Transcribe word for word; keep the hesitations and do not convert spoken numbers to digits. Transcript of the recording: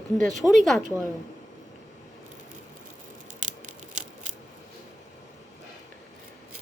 근데 소리가 좋아요.